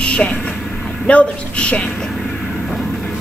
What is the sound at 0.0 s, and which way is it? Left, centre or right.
Vehicle, centre.